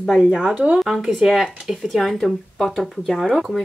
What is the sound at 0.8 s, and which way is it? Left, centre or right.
Speech, centre.